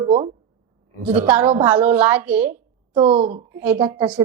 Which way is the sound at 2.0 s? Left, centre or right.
Centre.